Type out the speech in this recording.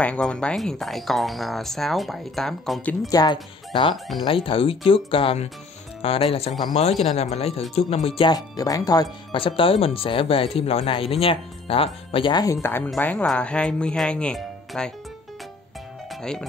Bạn và mình bán hiện tại còn 6, 7, 8, còn 9 chai. Đó, mình lấy thử trước, đây là sản phẩm mới cho nên là mình lấy thử trước 50 chai để bán thôi. Và sắp tới mình sẽ về thêm loại này nữa nha. Đó, và giá hiện tại mình bán là 22.000. Đây. Đấy, mình.